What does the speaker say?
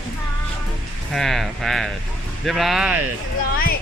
ไปเรียบร้อย ร้อย